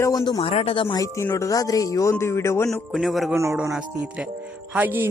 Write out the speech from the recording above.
ಇದರ ಒಂದು ಮಾರಾಟದ ಮಾಹಿತಿ ನೋಡೋದಾದ್ರೆ ಈ ಒಂದು ವಿಡಿಯೋವನ್ನು ಕೊನೆವರೆಗೂ ನೋಡೋಣ ಸ್ನೇಹಿತರೆ. ಹಾಗೆ.